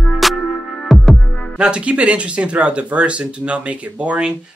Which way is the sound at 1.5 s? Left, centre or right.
Centre.